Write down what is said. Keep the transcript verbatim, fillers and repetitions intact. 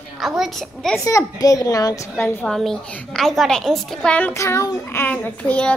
I would, this is a big announcement for me. I got an Instagram account and a Twitter.